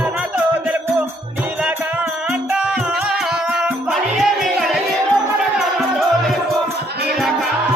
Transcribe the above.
నాతో తెలుపు నీలకంఠ. పని ఏమి కలిగేనో కొడకా నాతో తెలుపు.